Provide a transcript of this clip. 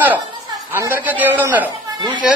అందరికీ దేవుడు ఉన్నారు. నువ్వు.